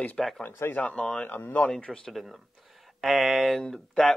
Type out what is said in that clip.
These backlinks. These aren't mine. I'm not interested in them. And that